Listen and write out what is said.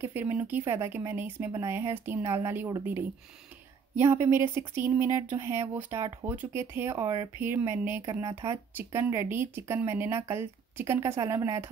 कि फिर मैंने की फ़ायदा कि मैंने इसमें बनाया है, स्टीम नाल नाल ही उड़ती रही। यहाँ पे मेरे 16 मिनट जो हैं वो स्टार्ट हो चुके थे और फिर मैंने करना था chicken ready. Chicken मैंने ना कल चिकन का सालन बनाया था।